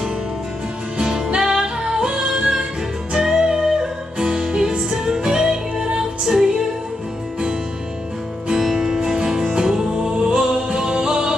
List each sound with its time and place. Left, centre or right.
1.0 s music: centre
8.5 s music: centre